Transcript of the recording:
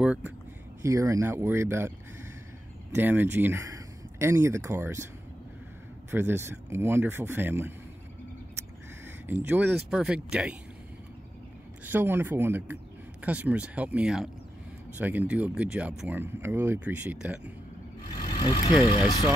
Work here and not worry about damaging any of the cars for this wonderful family. Enjoy this perfect day. So wonderful when the customers help me out so I can do a good job for them. I really appreciate that. Okay, I saw